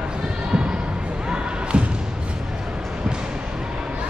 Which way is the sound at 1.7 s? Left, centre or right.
Right.